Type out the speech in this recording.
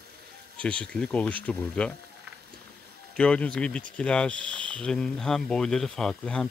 Çeşitlilik oluştu burada. Gördüğünüz gibi bitkilerin hem boyları farklı hem